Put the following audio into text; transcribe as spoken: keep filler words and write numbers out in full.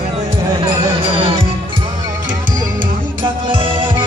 คิดถึงจังเลย